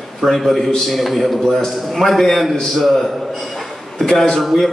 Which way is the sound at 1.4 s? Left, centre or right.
Centre.